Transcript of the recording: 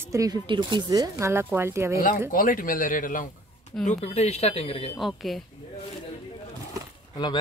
350 rupees. நல்லா குவாலிட்டியாகவே இருக்குது. Quality மேலே ரேட் எல்லாம் 250 ஸ்டார்டிங் இருக்கு. ஓகே. எல்லாம்.